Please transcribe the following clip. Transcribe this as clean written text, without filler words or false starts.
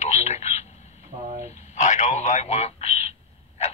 Candlesticks. 5, I know thy works, and